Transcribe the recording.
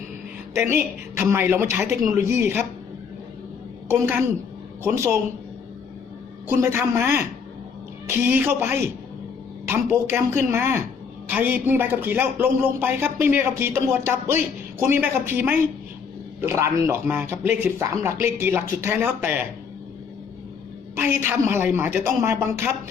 แต่นี่ทำไมเราไม่ใช้เทคโนโลยีครับ กรมการขนส่ง คุณไปทำมา คีย์เข้าไป ทำโปรแกรมขึ้นมา ใครมีใบขับขี่แล้วลงไปครับ ไม่มีใบขับขี่ตำรวจจับเอ้ยคุณมีใบขับขี่ไหม รันออกมาครับเลข13หลักเลขกี่หลักสุดท้ายแล้วแต่ ไปทำอะไรมาจะต้องมาบังคับ